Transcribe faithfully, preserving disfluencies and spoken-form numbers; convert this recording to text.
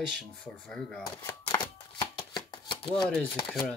For Virgo. What is the current